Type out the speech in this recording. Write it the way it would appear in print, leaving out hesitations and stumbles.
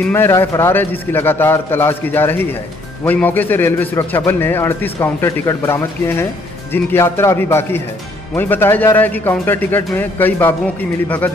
चिन्मय राय फरार है, जिसकी लगातार तलाश की जा रही है। वहीं मौके से रेलवे सुरक्षा बल ने 38 काउंटर टिकट बरामद किए हैं, जिनकी यात्रा अभी बाकी है। वहीं बताया जा रहा है कि काउंटर टिकट में कई बाबुओं की मिलीभगत।